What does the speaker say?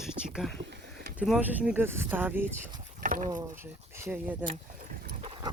Szycika. Ty możesz mi go zostawić? Boże, psie jeden.